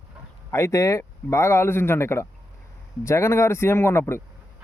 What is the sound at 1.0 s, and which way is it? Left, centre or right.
Speech, left.